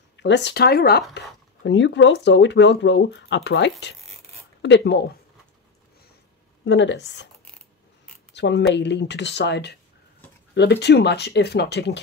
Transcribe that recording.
Let's tie her up. Her new growth, though, it will grow upright a bit more than it is. This one may lean to the side a little bit too much if not taken